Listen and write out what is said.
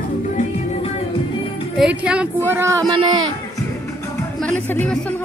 ଏଇଠି ଆମ ପୁଅର ମାନେ ସେଲିବ୍ରେସନ।